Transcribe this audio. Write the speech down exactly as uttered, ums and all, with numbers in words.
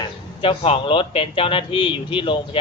เจ้าของรถเป็นเจ้าหน้าที่อยู่ที่โรงพยา